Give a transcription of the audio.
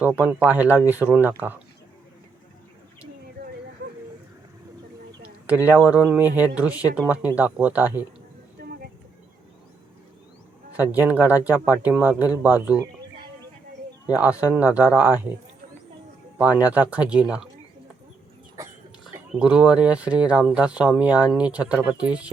तो पण पाहायला विसरू नका. किल्ल्यावरून मी हे दृश्य तुम्हाला दाखवत आहे. सज्जनगडाच्या पाठीमागील बाजू हे असं नजारा आहे. पाण्याचा खजिना. गुरुवर्य श्री रामदास स्वामी आणि छत्रपती.